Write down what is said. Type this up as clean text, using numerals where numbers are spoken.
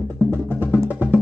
(no speech)